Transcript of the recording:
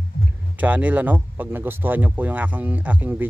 channel, ano, pag nagustuhan nyo po yung aking video.